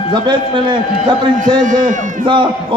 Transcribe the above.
Za Batmane, za princeze, za